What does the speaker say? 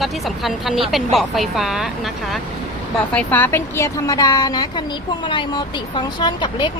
ก็ที่สำคัญคันนี้เป็นเบาะไฟฟ้านะคะ เบาะไฟฟ้าเป็นเกียร์ธรรมดานะ คันนี้พวงมาลัย multifunction กับเลข